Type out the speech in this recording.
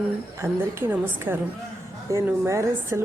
అందరికీ నమస్కారం. నేను మ్యారేజ్.